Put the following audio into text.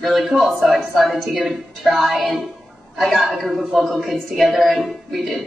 Really cool, so I decided to give it a try, and I got a group of local kids together and we did.